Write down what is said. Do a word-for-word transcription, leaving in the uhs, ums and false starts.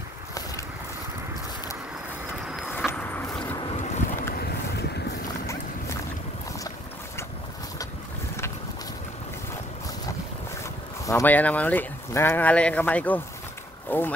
Mamaya naman uli, nangangalay ang kamay ko. Oh my.